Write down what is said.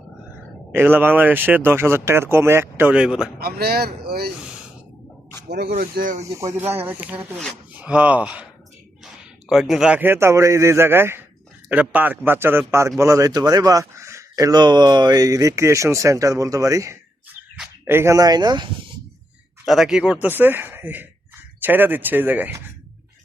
এগুলা বাংলাদেশে 10,000 টাকার কমে একটাও যাইব না। আপনার ওই মনে করুন যে ওই যে কয়দিন রাখে রেখে ছেড়ে চলে যান। হ্যাঁ, কয়েকদিন রাখে, তারপরে এই যে জায়গায় এটা পার্ক, বাচ্চাদের পার্ক বলা যাইতে পারে বা এগুলো এই রিক্রিয়েশন সেন্টার বলতে পারি। এইখানে আইনা তারা কি করতেছে, ছেড়ে দিচ্ছে এই জায়গায়।